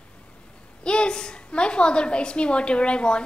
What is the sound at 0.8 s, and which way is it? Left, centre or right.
A woman's voice, centre.